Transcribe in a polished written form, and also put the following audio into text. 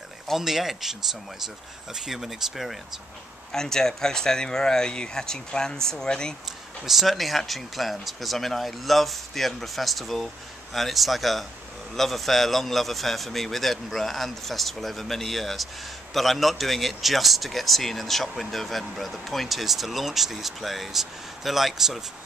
On the edge, in some ways, of human experience. And post-Edinburgh, are you hatching plans already? We're certainly hatching plans because, I mean, I love the Edinburgh Festival, and it's like a love affair, long love affair for me with Edinburgh and the festival over many years. But I'm not doing it just to get seen in the shop window of Edinburgh. The point is to launch these plays. They're like sort of